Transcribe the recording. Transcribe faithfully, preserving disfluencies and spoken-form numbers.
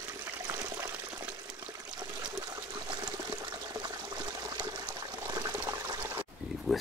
Et voici.